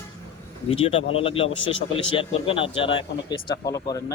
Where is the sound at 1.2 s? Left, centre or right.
Left.